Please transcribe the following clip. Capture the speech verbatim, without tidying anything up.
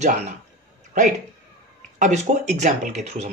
जाना, राइट। अब इसको एग्जाम्पल के थ्रू समझ।